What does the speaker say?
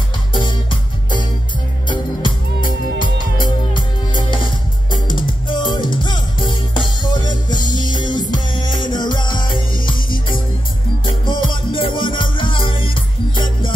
Oh, let the newsman write. Oh, what they wanna write. Let the